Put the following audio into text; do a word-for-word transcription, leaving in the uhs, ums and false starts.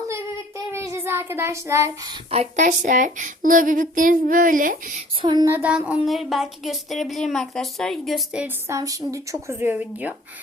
Bebekleri vereceğiz arkadaşlar. Arkadaşlar, L bebeklerimiz böyle. Sonradan onları belki gösterebilirim arkadaşlar. Gösterirsem şimdi çok uzuyor video.